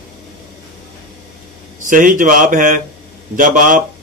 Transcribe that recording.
सही जवाब है, जब आप।